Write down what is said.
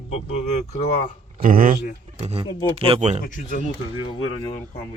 Крила нижнє. Ну, було просто Я понял. Чуть загнуто, його вирівняли руками.